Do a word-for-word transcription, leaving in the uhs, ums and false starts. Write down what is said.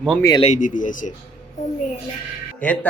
મમ્મીએ લઈ દીધી હશે. મમ્મી. હેતા.